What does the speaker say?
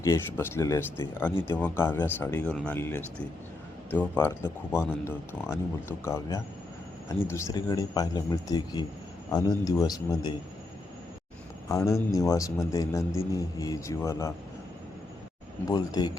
Guest बसलेले असते आणि तेव्हा काव्या साडी घालून आलेली असते. तेव्हा पार्थला खूप आनंद होतो आणि बोलतो, काव्या. आणि दुसरीकडे पाहायला मिळते की आनंद निवासमध्ये नंदिनी ही जीवाला बोलते.